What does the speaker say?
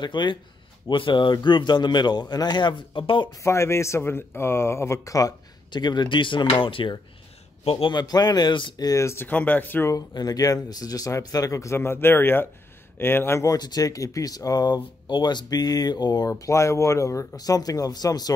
With a groove down the middle, and I have about 5/8 of a cut to give it a decent amount here. But what my plan is, is to come back through, and again, this is just a hypothetical because I'm not there yet, and I'm going to take a piece of OSB or plywood or something of some sort.